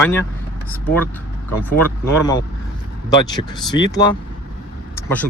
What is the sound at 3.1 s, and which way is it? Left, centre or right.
Speech, centre.